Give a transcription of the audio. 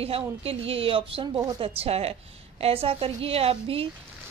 है, उनके लिए ये ऑप्शन बहुत अच्छा है। ऐसा करिए आप भी।